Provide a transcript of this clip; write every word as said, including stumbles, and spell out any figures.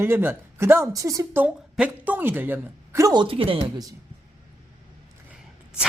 되려면, 그 다음 칠십 동, 백 동이 되려면 그럼 어떻게 되냐 이거지.